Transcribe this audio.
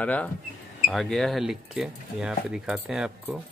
हमारा आ गया है लिख के, यहाँ पे दिखाते हैं आपको।